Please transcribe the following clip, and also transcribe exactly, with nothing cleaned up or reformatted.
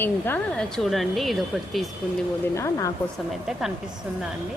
ఇంకా చూడండి, ఇది ఒకటి తీసుకుంది వదిన నా కోసం అయితే. కనిపిస్తుందా అండి?